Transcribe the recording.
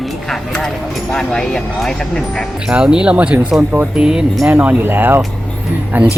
นี้ขาดไม่ได้เลยครับติดบ้านไว้อย่างน้อยสักหนึ่งแพ็คคราวนี้เรามาถึงโซนโปรตีนแน่นอนอยู่แล้ว อันที่